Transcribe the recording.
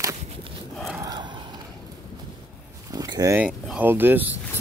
Okay, hold this.